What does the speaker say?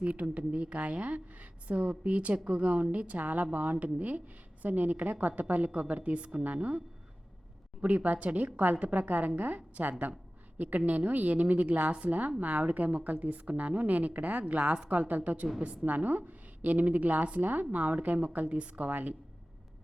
Sweet ఉంటుంది ఈ కాయ. సో పీచు ఎక్కువగా ఉండి చాలా బాగుంటుంది. సో నేను ఇక్కడ కొత్తపల్లి కొబ్బరి తీసుకున్నాను. ఇప్పుడు ఈ పచ్చడి కొలత ప్రకారంగా చేద్దాం. ఇక్కడ నేను 8 గ్లాసుల మామిడికాయ ముక్కలు తీసుకున్నాను. నేను ఇక్కడ గ్లాస్ కొలతలతో చూపిస్తున్నాను. 8 గ్లాసుల మామిడికాయ ముక్కలు తీసుకోవాలి.